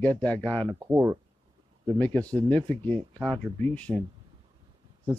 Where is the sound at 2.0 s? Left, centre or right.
Centre.